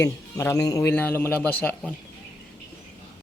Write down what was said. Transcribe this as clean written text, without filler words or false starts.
Maraming oil na lumalabas sa kwan.